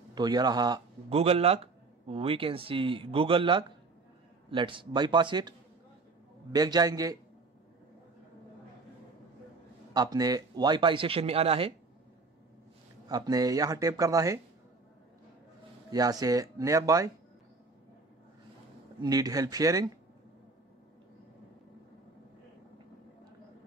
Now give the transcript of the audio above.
तो ये रहा Google lock. We can see Google lock. Let's bypass it. Back जाएंगे, अपने वाईफाई सेक्शन में आना है, अपने यहाँ टैप करना है, यहाँ से near by, need help sharing.